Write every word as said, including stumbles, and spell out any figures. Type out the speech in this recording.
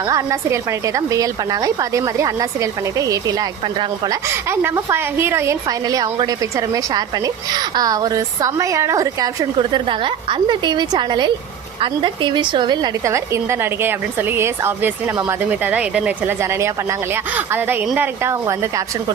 அண்ணா serial பண்ணிட்டே தான் PL பண்ணாங்க. இப்போ அதே மாதிரி அண்ணா சீரியல் பண்ணிட்டே ஏடியில் ஆக்ட் பண்ணுறாங்க போல. அண்ட் நம்ம ஹீரோயின் ஃபைனலி அவங்களுடைய பிக்சருமே ஷேர் பண்ணி ஆஹ், ஒரு செம்மையான ஒரு கேப்ஷன் கொடுத்துருந்தாங்க. அந்த டிவி சேனலில் அந்த டிவி ஷோவில் நடித்தவர் இந்த நடிகை அப்படின்னு சொல்லி. எஸ், ஆப்வியஸ்லி நம்ம மதுமிதா தான் எதிர்நீச்சல ஜனனியா பண்ணாங்க இல்லையா? அதை தான் இன்டெரக்டாக அவங்க வந்து கேப்ஷன்.